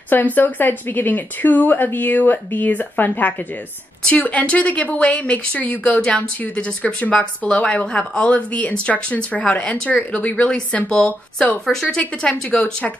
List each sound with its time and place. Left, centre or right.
0.1 s a woman's voice: left; by 12.0 s centre
12.0 s a woman's voice: centre